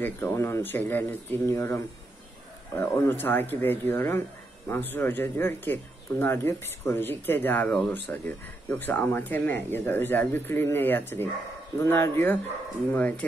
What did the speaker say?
Sürekli onun şeylerini dinliyorum. Onu takip ediyorum. Mansur Hoca diyor ki bunlar diyor psikolojik tedavi olursa diyor. Yoksa amateme ya da özel bir kliniğe yatırayım. Bunlar diyor.